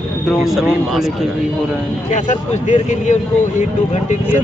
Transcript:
कि सभी mask drone को लेके भी हो रहा है। क्या सर कुछ देर के लिए उनको 1-2 घंटे के लिए?